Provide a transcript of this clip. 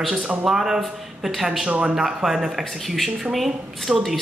There's just a lot of potential and not quite enough execution for me. Still decent.